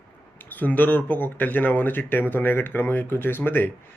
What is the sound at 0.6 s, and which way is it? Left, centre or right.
Speech, left.